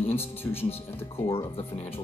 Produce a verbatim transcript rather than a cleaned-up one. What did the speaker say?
Institutions at the core of the financial.